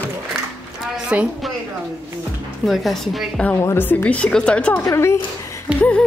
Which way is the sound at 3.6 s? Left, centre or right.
Left.